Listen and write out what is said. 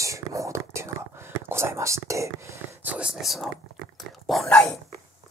モードっていうのがございまして、そうですね、そのオンライン。